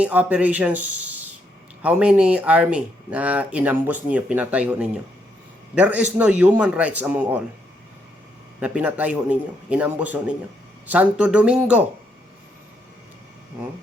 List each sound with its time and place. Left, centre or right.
0.0 s speech: centre
8.6 s speech: centre